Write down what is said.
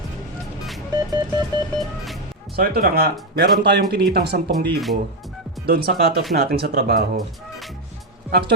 So ito na nga, meron tayong kinitang 10,000 doon sa cutoff natin sa trabaho. Actually,